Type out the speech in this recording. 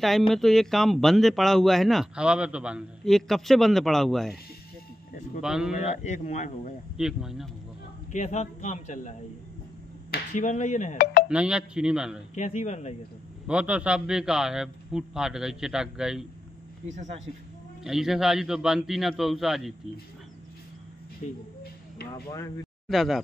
Time में तो ये काम बंद पड़ा हुआ है ना? हवा में तो बंद है। ये कब से बंद पड़ा हुआ है? बंद एक माह हो गया। एक महीना होगा। कैसा काम चल रहा है ये? अच्छी बन रही है नहर? नहीं, अच्छी नहीं बन रही। कैसी बन रही है? तो वो तो सब बेकार है, फूट फाट गई, चिटक गई। ऐसे साजी तो बनती ना तो साजी थी। ठीक है दादा।